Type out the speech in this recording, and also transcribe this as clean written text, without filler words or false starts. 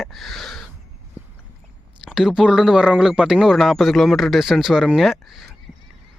திருப்பூர்லேருந்து வர்றவங்களுக்கு பார்த்தீங்கன்னா ஒரு 40 கிலோமீட்டர் டிஸ்டன்ஸ் வருங்க.